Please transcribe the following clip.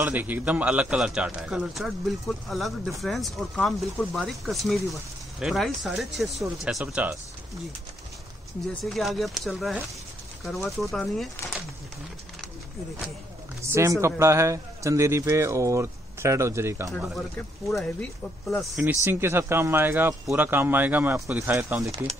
देखिए एकदम अलग कलर चार्ट आएगा। कलर चार्ट बिल्कुल अलग डिफरेंस और काम बिल्कुल बारीक कश्मीरी वर्क। प्राइस 650 रुपए। 650 जी। जैसे कि आगे अब चल रहा है करवा चौथ आनी है, ये देखिए सेम कपड़ा है चंदेरी पे और थ्रेड और जरी काम वर्क है पूरा हैवी और प्लस फिनिशिंग के साथ काम आएगा, पूरा काम आएगा। मैं आपको दिखा देता हूँ, देखिए।